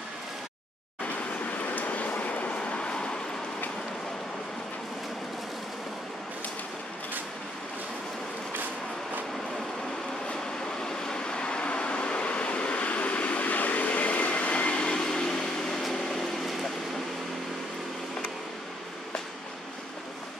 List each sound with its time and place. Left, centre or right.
1.0 s train: left
10.8 s vehicle: centre
15.0 s a sound: centre
15.9 s vehicle: centre